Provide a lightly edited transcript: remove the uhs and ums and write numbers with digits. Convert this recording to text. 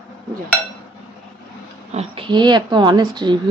আর খেয়ে একদম honest review.